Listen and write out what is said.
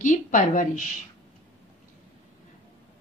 की परवरिश।